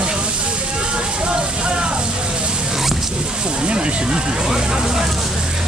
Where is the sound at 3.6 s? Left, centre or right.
Right.